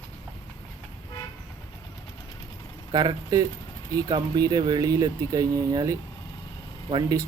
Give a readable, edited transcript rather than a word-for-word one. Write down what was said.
Correct ഈ കമ്പിയുടെ വെളിയിലെത്തിക്കഴിഞ്ഞ് കഴിഞ്ഞാൽ വണ്ടി.